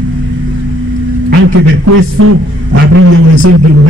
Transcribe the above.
Anche per questo Aprilia è un esempio.